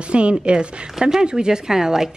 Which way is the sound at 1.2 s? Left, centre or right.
Right.